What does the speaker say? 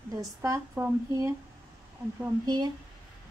The start from here and from here.